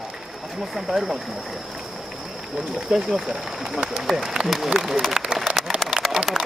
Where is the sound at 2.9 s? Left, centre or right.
Right.